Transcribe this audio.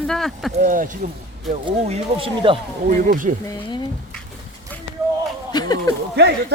예, 지금 오후 7시입니다. 오후 7시. 네. 오케이, 좋다.